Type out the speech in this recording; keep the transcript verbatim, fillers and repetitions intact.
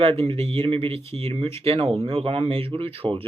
Verdiğimizde yirmi bir, iki, yirmi üç gene olmuyor. O zaman mecbur üç olacak.